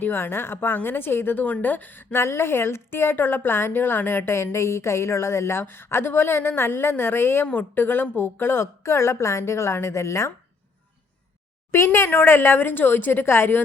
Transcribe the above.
കാര്യമാണ്. അപ്പോൾ അങ്ങനെ ചെയ്തതുകൊണ്ട് നല്ല ഹെൽത്തി ആയിട്ടുള്ള പ്ലാന്റുകളാണ് കേട്ടോ എന്റെ ഈ കയ്യിലുള്ളതെല്ലാം. അതുപോലെ തന്നെ നല്ല നിറയെ മൊട്ടുകളും പൂക്കളും ഒക്കെ ഉള്ള പ്ലാന്റുകളാണ് ഇതെല്ലാം. പിന്നെ എന്നോട് എല്ലാവരും ചോദിച്ചൊരു കാര്യം.